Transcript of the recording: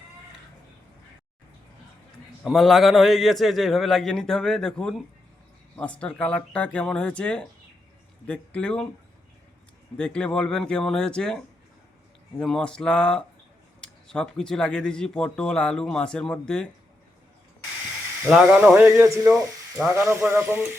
আমার লাগানো হয়ে গিয়েছে, যে এইভাবে লাগিয়ে নিতে হবে। দেখুন মাছটার কালারটা কেমন হয়েছে, দেখলে বলবেন কেমন হয়েছে। এই যে মশলা সব কিছু লাগিয়ে দিয়েছি, পটল আলু মাছের মধ্যে লাগানো হয়ে গিয়েছিল। লাগানোর পর এরকম।